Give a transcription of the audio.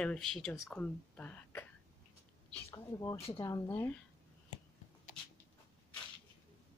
If she does come back. She's got her water down there.